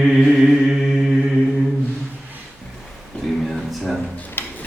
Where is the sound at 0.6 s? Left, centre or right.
Centre.